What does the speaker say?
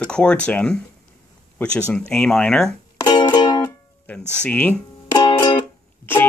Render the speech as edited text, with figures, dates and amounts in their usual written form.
The chords in, which is an A minor, then C, G,